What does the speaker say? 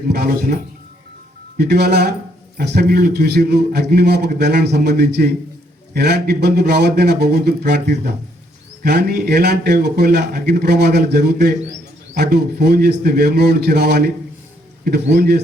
ఆలోచన. ఇటీవల అసెంబ్లీలో చూసిర్రు, అగ్నిమాపక దళానికి సంబంధించి ఎలాంటి ఇబ్బందులు రావద్దని ఆ భగవంతుని ప్రార్థిద్దాం. కానీ ఎలాంటి ఒకవేళ అగ్ని ప్రమాదాలు జరిగితే అటు ఫోన్ చేస్తే వేములవాడ నుంచి రావాలి, ఇటు ఫోన్ చేస్తే.